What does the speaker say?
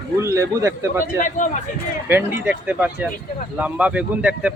গুল লেবু দেখতে পাচ্ছেন, ভেন্ডি দেখতে পাচ্ছেন, লম্বা বেগুন দেখতে।